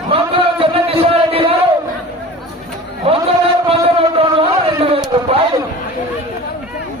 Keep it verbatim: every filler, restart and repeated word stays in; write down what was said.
మంత్రులు చెన్నకృష్ణారెడ్డి గారు, మంత్రులు పంతొమ్మిది రెండు వేల రూపాయలు.